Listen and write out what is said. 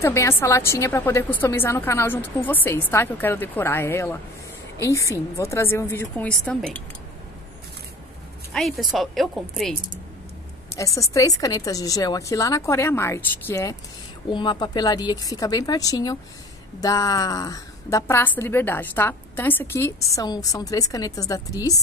Também essa latinha pra poder customizar no canal junto com vocês, tá? Que eu quero decorar ela. Enfim, vou trazer um vídeo com isso também. Aí, pessoal, eu comprei essas três canetas de gel aqui lá na Coreia Mart, que é uma papelaria que fica bem pertinho da Praça da Liberdade, tá? Então, esse aqui são três canetas da Tris.